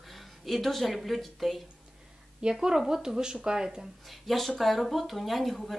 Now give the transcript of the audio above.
І дуже люблю дітей. Яку роботу ви шукаєте? Я шукаю роботу няні.